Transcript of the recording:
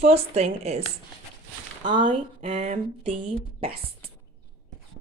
First thing is, I am the best.